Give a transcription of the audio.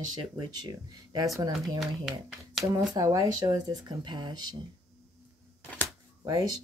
With you. That's what I'm hearing here. So Most High, why show us this compassion? Why?